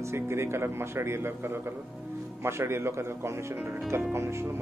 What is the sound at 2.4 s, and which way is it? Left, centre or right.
Speech, right.